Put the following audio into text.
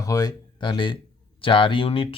হয়, তাহলে 4 ইউনিট।